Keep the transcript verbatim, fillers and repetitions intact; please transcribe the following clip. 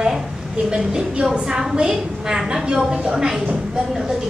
Thì mình click vô sao không biết mà nó vô cái chỗ này bên đầu tư.